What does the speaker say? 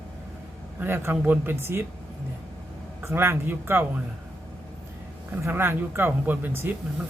อันนี้ข้างบนเป็น10เนี่ย ข้างล่างที่อยู่9เนี่ย ข้างล่างอยู่9ข้างบนเป็น10มัน